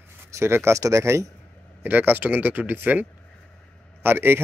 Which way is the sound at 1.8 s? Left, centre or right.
Right.